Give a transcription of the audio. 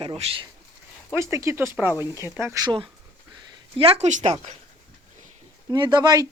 Хороші. Ось такі то справоньки. Так що якось так. Не давай.